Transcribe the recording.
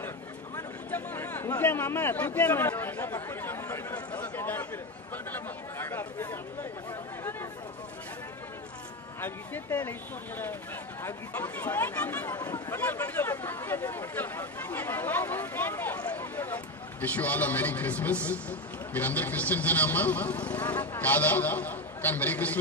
Wish you all merry Christmas. మీరందరు Christians అమ్మా? కాదా? కానీ మెరీ క్రిస్మస్.